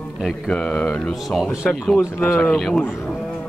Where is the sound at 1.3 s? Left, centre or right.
Centre.